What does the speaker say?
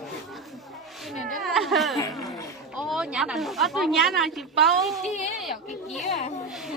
Ô, nhá nào, ở tôi nhá nào chị bao. Cái kia.